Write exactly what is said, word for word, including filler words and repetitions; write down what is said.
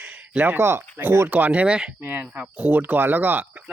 แล้วก็ขูดก่อนใช่ไหม แม่นครับ ขูดก่อนแล้วก็